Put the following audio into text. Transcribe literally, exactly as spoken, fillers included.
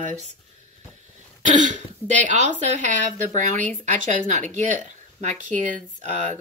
They also have the brownies. I chose not to get. My kids uh,